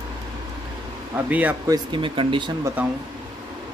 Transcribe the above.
अभी आपको इसकी मैं कंडीशन बताऊं।